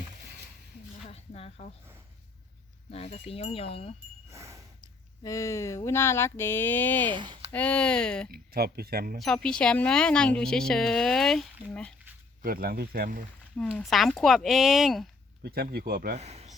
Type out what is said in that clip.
นี่นะคะนาเขา นาก็สียองยองๆเอออุ้ยน่ารักเด้เออ ชอบพี่แชมป์ไหม ชอบพี่แชมป์ไหมนั่งอยู่เฉยๆเห็นไหม เกิดหลังพี่แชมป์ด้วย 3 ขวบเอง พี่แชมป์กี่ขวบแล้ว